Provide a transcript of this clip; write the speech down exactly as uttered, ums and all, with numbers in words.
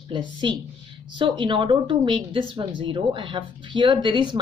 plus c. So in order to make this one zero, I have here there is